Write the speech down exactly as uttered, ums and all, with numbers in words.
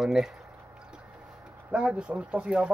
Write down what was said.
Niin lähetys on tosiaan.